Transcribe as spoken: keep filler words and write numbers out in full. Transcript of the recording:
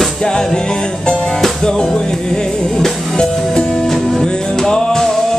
got in the way. We'll all.